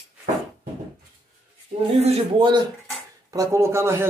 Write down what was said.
Um nível de bolha para colocar na